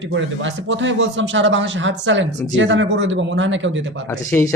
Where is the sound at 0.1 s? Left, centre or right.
Right.